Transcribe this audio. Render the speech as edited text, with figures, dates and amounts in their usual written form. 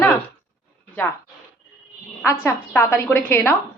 না, যা। আচ্ছা তাড়াতাড়ি করে খেয়ে নাও।